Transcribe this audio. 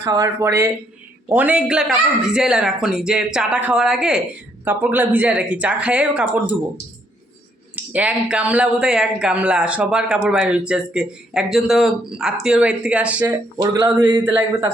খাওয়ার পরে অনেকগুলা কাপড় ভিজাইলাম এখনই, যে চাটা খাওয়ার আগে কাপড়গুলো ভিজায় রাখি, চা খাইয়ে কাপড় ধুবো। এক গামলা বলতে এক গামলা সবার কাপড় বাইর হচ্ছে আজকে। একজন তো আত্মীয়র বাড়ির থেকে আসছে, ওরগুলাও ধুয়ে দিতে লাগবে। তার।